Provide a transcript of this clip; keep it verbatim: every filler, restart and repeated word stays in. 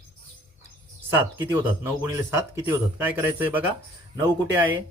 सात किती होतात? नऊ गुणिले सात किती होतात? काय करायचं आहे बघा, नऊ कुठे आहे?